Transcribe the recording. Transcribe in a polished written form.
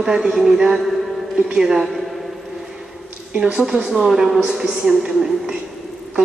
Dignidad y piedad. Y nosotros no oramos suficientemente.